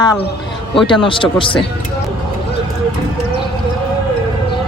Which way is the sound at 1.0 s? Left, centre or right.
Centre.